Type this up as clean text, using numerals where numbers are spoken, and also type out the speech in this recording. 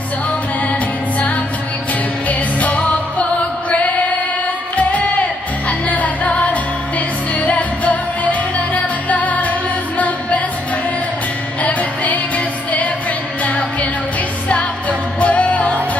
So many times we took it all for granted. I never thought this could ever end. I never thought I'd lose my best friend. Everything is different now. Can we stop the world?